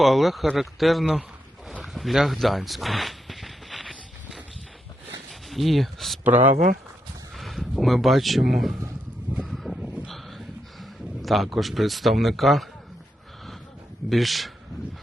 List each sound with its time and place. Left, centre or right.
0.0 s speech: centre
1.8 s a sound: centre
5.3 s speech: centre
6.2 s speech: right
7.3 s speech: centre
9.5 s a sound: centre
14.1 s speech: centre